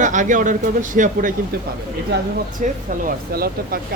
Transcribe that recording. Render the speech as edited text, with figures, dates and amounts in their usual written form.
আগে অর্ডার করবেন সে আপুরাই কিন্তু পাবেন। এটা আসবে হচ্ছে সালোয়ার, সালোয়ারটা পাক্কা।